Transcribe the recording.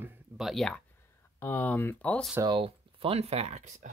But yeah. Also, fun fact.